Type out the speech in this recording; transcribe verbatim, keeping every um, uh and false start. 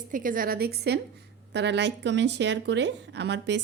থেকে যারা দেখছেন তারা like, comment, share করে আমার পেজ।